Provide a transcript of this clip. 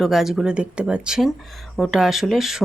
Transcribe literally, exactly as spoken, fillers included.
গাছগুলো দেখতে পাচ্ছেন, ওটা আসলে।